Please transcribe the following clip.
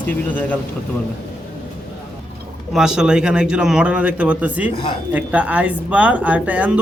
Video থেকে collect করতে পারবে। মাশাআল্লাহ, এখানে একজোড়া মডার্না দেখতে পাচ্ছি, একটা আইস বার আর একটা।